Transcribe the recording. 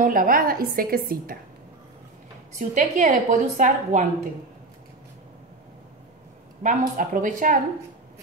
Lavada y sequecita. Si usted quiere, puede usar guante. Vamos a aprovechar.